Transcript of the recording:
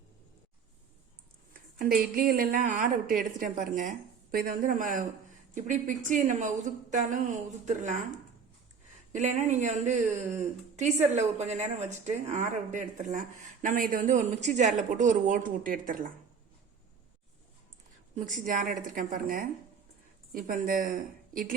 அந்த இட்லிகளெல்லாம் ஆற விட்டு எடுத்துட்டேன் பாருங்கள். இப்போ இதை வந்து நம்ம இப்படி பிச்சு நம்ம உதுத்தாலும் உதுத்துடலாம். இல்லைன்னா நீங்கள் வந்து ஃப்ரீசரில் ஒரு கொஞ்சம் நேரம் வச்சுட்டு ஆற விட்டு எடுத்துடலாம். நம்ம இதை வந்து ஒரு மிக்சி ஜாரில் போட்டு ஒரு ஓட்டு விட்டு எடுத்துடலாம். மிக்சி ஜார் எடுத்துருக்கேன் பாருங்கள். இப்போ இந்த இட்லி.